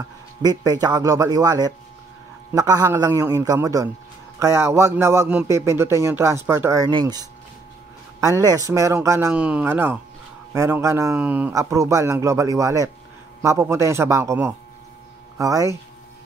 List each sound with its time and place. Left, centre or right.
0.4 s a man's voice: centre